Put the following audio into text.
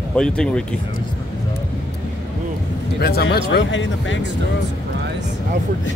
What do you think, Ricky? Depends how much, bro. Hiding the bangers, bro. Surprise.